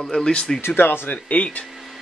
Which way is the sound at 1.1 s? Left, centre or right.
Left.